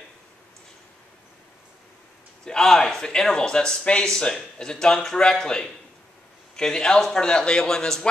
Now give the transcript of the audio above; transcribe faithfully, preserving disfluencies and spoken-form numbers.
The I for intervals, that's spacing. Is it done correctly? Okay, the L is part of that labeling as well.